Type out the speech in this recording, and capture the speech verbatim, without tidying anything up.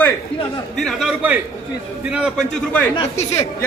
तीन हजार रुपये, तीन हजार पंचवीस रुपये.